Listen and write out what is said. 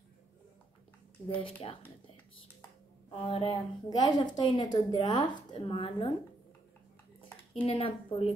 Δεν φτιάχνεται έτσι. Ωραία. Guys, αυτό είναι το draft, μάλλον. Είναι ένα πολύ